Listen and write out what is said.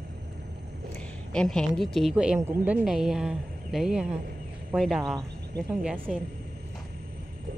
Em hẹn với chị của em cũng đến đây để quay đò để khán giả xem.